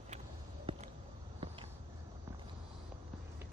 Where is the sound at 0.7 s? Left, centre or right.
Centre.